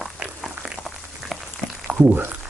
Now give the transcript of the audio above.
Puh.